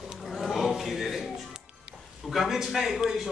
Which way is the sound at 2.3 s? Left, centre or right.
Centre.